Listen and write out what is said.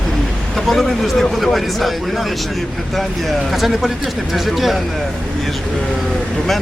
Та половину з них були поліцаї. Політичні питання. А це не політичне, це Не до життя. мене, і до мене.